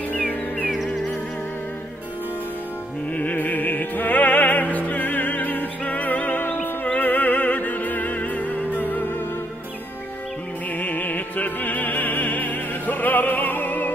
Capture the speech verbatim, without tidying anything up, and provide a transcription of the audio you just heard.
Mit ängstlichem Vergnügen, mit bitterer.